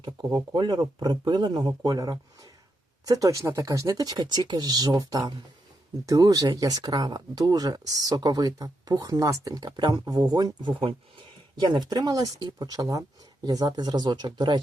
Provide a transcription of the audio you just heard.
Такого кольору, припиленого кольору. Це точно така ж ниточка, тільки жовта. Дуже яскрава, дуже соковита, пухнастенька, прям вогонь-вогонь. Я не втрималась і почала в'язати зразочок. До речі,